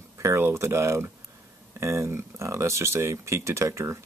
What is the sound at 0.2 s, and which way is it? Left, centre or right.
Speech, right.